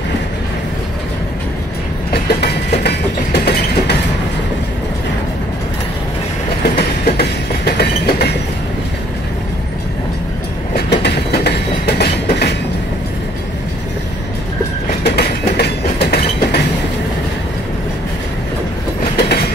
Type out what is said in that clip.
(no speech)